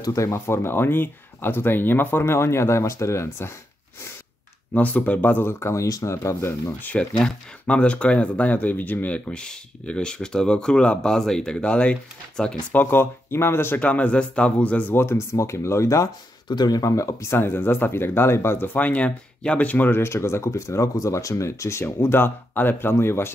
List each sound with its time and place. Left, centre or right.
0.0 s speech: left
4.7 s speech: centre; by 6.7 s left
6.8 s speech: centre
12.7 s speech: left
13.7 s speech: centre; by 16.1 s left
16.4 s speech: left